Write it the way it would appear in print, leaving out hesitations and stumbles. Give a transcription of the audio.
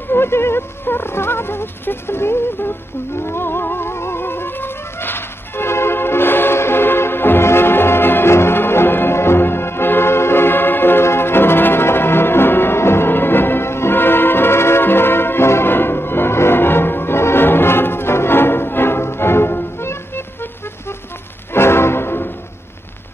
Сбудется радость счастливых снов.